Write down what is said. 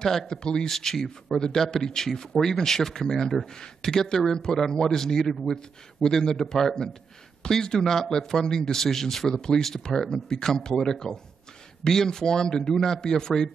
Contact the police chief or the deputy chief or even shift commander to get their input on what is needed within the department. Please do not let funding decisions for the police department become political. Be informed and do not be afraid.